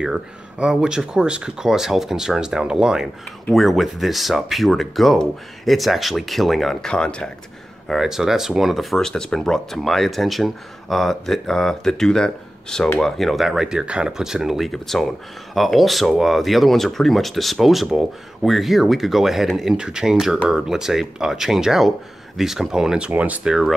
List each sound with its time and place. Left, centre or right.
0.0 s speech: centre
3.5 s speech: centre
7.9 s speech: centre
8.9 s speech: centre
23.0 s speech: right
23.4 s speech: centre